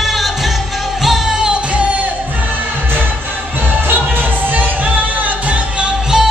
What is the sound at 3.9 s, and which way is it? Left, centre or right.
Music, right.